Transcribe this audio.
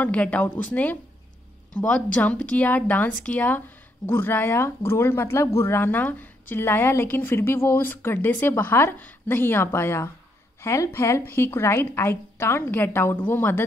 Get out. उसने बहुत jump किया, डांस किया, गुर्राया, ग्रोल्ड मतलब गुर्राना, चिल्लाया, लेकिन फिर भी वो उस गड्ढे से बाहर नहीं आ पाया। Help help he cried, I can't get out. वो मदद।